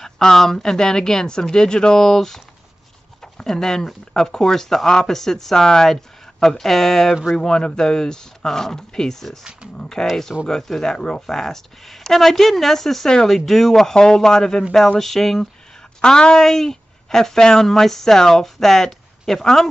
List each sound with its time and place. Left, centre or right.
0.0 s speech: centre
7.3 s speech: centre
9.4 s speech: right
9.8 s speech: centre
16.0 s a woman's voice: centre
16.3 s speech: centre